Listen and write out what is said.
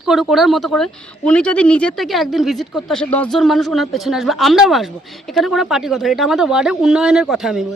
করুক ওনার মতো করে। উনি যদি নিজের থেকে একদিন ভিজিট করতে আসে, 10 জন মানুষ ওনার পেছনে আসবে, আমরাও আসবো। এখানে কোনো পার্টি কথা, এটা আমাদের ওয়ার্ডের উন্নয়নের কথা আমি বলছি।